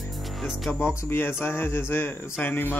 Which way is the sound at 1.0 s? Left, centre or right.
Left.